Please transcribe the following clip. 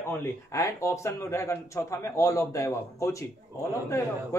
Only. And option में रहेगा चौथा में all of the above. Kochi? All of the above.